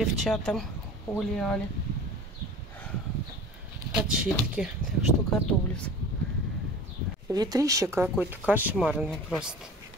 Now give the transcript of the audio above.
Девчатам Оле и Але отчитки. Так что готовлюсь. Ветрище какой-то кошмарный просто.